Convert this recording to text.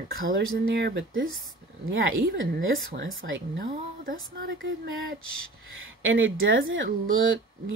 Colors in there, but this, yeah, even this one, it's like, no, that's not a good match. And it doesn't look,